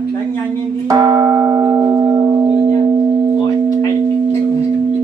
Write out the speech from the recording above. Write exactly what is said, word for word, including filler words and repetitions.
Đánh nhanh lên đi. Mỏi tay.